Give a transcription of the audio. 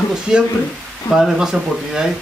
Siempre para darle más oportunidades.